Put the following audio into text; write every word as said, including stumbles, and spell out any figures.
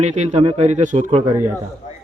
તમે કઈ રીતે શોધખોળ કરી રહ્યા હતા?